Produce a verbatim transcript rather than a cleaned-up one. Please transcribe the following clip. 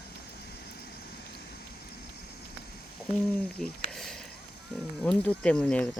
공기 온도 때문에.